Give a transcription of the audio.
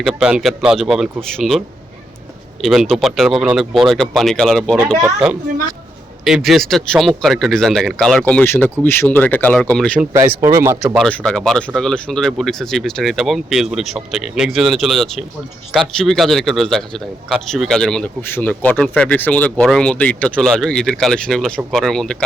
একটা প্যান্ট কাট প্লাজো পাবেন খুব সুন্দর। ইভেন দোপাট্টাটা পাবেন অনেক বড় একটা পানি কালারের বড় দোপাট্টা। এই ড্রেসটা চমৎকার একটা ডিজাইন দেখেন, কালার কম্বিনেশনটা খুবই সুন্দর একটা colour combination. Price পড়বে মাত্র 1200 টাকা। 1200 টাকা হলে সুন্দর এই বুটিক্সের থ্রি পিসটা নিতে পারবেন PS boutique shop থেকে। নেক্সট ডিজাইনে চলে যাচ্ছি, কাটচুপি কাজের একটা ড্রেস দেখাচ্ছে দেখেন, কাটচুপি কাজের মধ্যে খুব সুন্দর কটন ফ্যাব্রিক্সের মধ্যে গরমের মধ্যে ঈদটা চলে আসবে। ঈদের কালেকশন এগুলো সব গরমের মধ্যে।